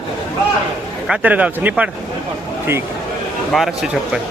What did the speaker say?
कातरगावचं, निफाड. ठीक, 1256.